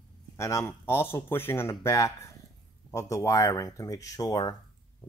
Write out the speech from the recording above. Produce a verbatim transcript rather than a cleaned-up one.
And I'm also pushing on the back of the wiring to make sure